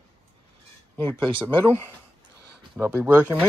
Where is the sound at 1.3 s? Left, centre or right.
Centre.